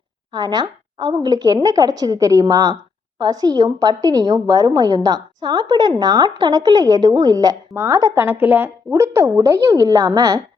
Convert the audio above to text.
ஆனால் அவங்களுக்கு என்ன கிடைச்சது தெரியுமா? பசியும் பட்டினியும் வறுமையும் தான். சாப்பிட நாட்கணக்கில் எதுவும் இல்லை, மாத கணக்கில் உடுத்த உடையும் இல்லாமல்.